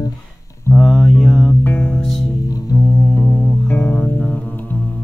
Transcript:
あやかしの花。